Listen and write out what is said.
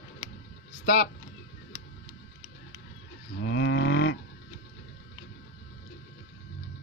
Stop.